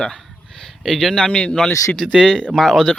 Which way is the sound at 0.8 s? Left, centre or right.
Centre.